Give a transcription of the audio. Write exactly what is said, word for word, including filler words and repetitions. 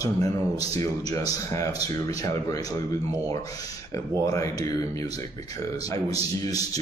Nanosteel just have to recalibrate a little bit more what I do in music, because I was used to.